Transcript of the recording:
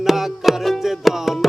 না কার যে ধন।